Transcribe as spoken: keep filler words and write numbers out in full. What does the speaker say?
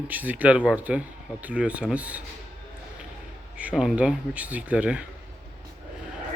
Çizikler vardı hatırlıyorsanız. Şu anda bu çizikleri.